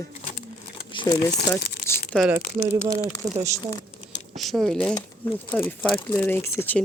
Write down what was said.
Şöyle saç tarakları var arkadaşlar. Şöyle tabii farklı renk seçeneği.